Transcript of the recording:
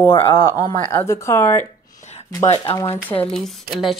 Or on my other card, but I want to at least let